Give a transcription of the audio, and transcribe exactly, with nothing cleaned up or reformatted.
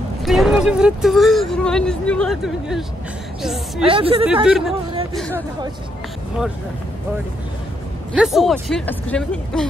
Я не можу перед тобою нормально знімати, мені ж щось смішно, А я взагалі не знаю, що дурно. Говорити, що ти хочеш. Боже, горі. Не О, чи, а скажи мені.